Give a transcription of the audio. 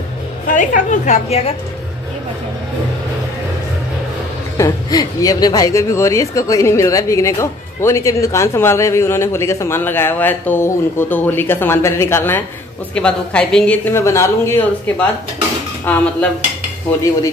सारे एक साथ में खराब किया। ये अपने भाई को भिगो रही है, इसको कोई नहीं मिल रहा है भीगने को। वो नीचे अपनी दुकान संभाल रहे हैं, अभी उन्होंने होली का सामान लगाया हुआ है, तो उनको तो होली का सामान पहले निकालना है, उसके बाद वो खाई पियेंगे, इतने मैं बना लूंगी और उसके बाद मतलब होली वोली।